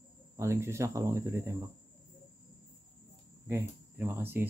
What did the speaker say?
Paling susah kalong itu ditembak. Oke, terima kasih.